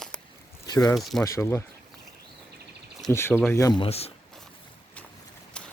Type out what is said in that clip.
Kiraz maşallah. İnşallah yanmaz.